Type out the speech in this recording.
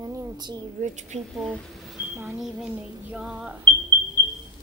Don't even see rich people, not even a yacht.